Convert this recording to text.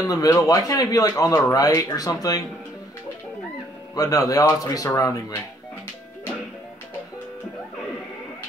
In the middle? Why can't I be like on the right or something? But no, they all have to be surrounding me.